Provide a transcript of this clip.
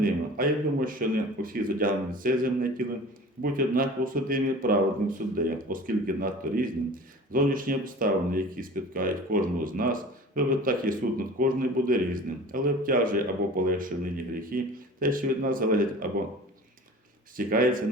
Ними. А я думаю, що не усі зодягнені в це земне тіло будуть однаково судимі праведним суддею, оскільки надто різні зовнішні обставини, які спіткають кожного з нас, так і суд над кожним буде різним, але обтяжує або полегшує нині гріхи, те, що від нас залежить або стікається.